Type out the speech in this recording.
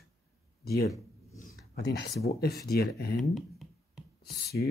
ديال، غادي نحسبو f ديال n. Sur.